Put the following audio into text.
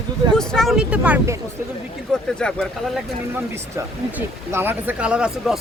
খুচরাও নিতে পারবেন। খুচরা বিক্রি করতে চায়, কালার লাগবে মিনিমাম 20টা। আমার কাছে কালার আছে 10।